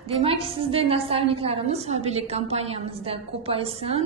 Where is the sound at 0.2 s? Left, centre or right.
Centre.